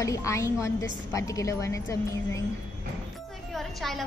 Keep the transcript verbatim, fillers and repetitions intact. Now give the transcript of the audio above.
Really eyeing on this particular one, it's amazing. So if you're a chai lover,